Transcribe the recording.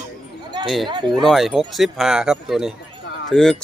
นี่ผู้น้อย 65 ครับตัวนี้ ถืก